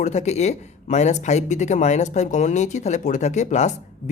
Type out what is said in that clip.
পড়ে থাকে এ, -5b থেকে -5 কমন নিয়েছি, তাহলে পড়ে থাকে প্লাস।